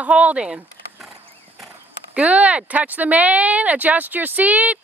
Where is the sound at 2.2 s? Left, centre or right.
Right.